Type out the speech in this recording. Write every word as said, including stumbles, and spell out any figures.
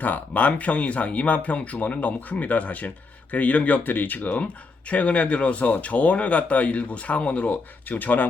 만 평 이상, 이만 평 규모는 너무 큽니다, 사실. 그래서 이런 기업들이 지금 최근에 들어서 저온을 갖다가 일부 상온으로 지금 전환.